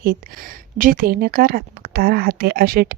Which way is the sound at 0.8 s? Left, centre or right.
Right.